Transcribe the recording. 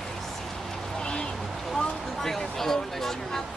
Dean.